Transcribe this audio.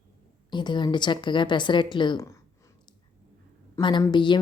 ఇదిగోండి చక్కగా పెసరట్లు. మనం బియ్యం.